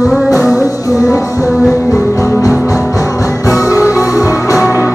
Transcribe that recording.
I always get excited.